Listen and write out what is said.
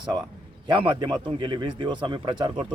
असावा. ह्या माध्यमातून गेले 20 दिवस आम्ही प्रचार करतो.